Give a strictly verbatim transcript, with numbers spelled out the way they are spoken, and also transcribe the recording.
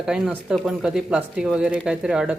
काही नसतं, पण कधी प्लास्टिक वगैरे काहीतरी अडक.